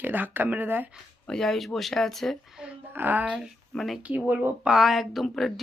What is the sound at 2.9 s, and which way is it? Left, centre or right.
Speech, right.